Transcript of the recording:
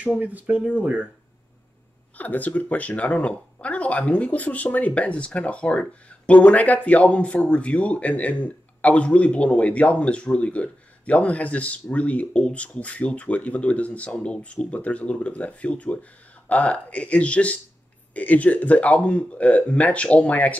Show me this band earlier? Ah, that's a good question. I don't know. I don't know. I mean, we go through so many bands, it's kind of hard. But when I got the album for review, and I was really blown away. The album is really good. The album has this really old school feel to it, even though it doesn't sound old school, but there's a little bit of that feel to it. It's just the album matched all my